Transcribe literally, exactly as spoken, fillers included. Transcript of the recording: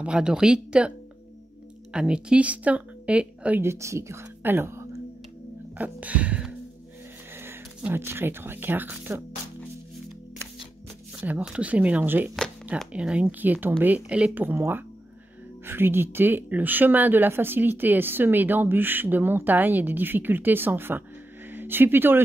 Labradorite, améthyste et œil de tigre. Alors, hop, on va tirer trois cartes. D'abord tous les mélanger. Ah, il y en a une qui est tombée, elle est pour moi. Fluidité, le chemin de la facilité est semé d'embûches, de montagnes et de difficultés sans fin. Suis plutôt le